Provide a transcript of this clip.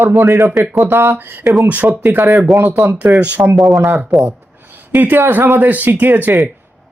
ধর্মনিরপেক্ষতা এবং সত্যিকারের গণতন্ত্রের সম্ভাবনার পথ। ইতিহাস আমাদের শিখিয়েছে।